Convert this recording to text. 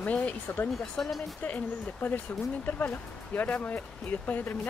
Tomé isotónica solamente después del segundo intervalo y después de terminar.